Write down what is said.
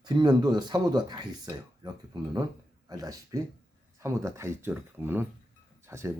뒷면도 3호도가 다 있어요. 이렇게 보면은 알다시피 3호도 다 있죠. 이렇게 보면은 자세히.